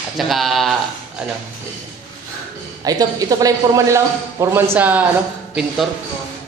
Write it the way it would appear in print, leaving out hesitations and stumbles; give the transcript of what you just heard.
At saka ano. Ay, ito pala yung foreman nila, oh. Foreman sa ano, pintor.